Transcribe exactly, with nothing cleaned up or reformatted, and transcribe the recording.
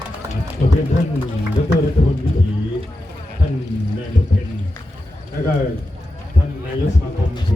ขอเรียนท่านดรรัฐพลวิถี ท่านนายอำเภอเพน แล้วก็ ท่านนายกสมาคม